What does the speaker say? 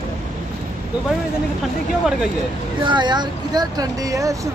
Dubai में इतनी ठंडी क्यों बढ़ गई है? क्या यार, किधर ठंडी है?